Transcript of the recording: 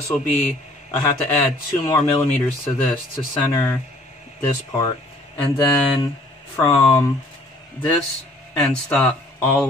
This will be, I have to add 2 more millimeters to this to center this part. And then from this end stop all the